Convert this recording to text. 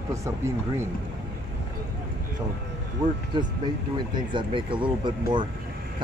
Purpose of being green. So we're just doing things that make a little bit more.